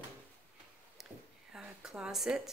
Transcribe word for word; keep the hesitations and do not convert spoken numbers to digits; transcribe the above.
Uh, closet.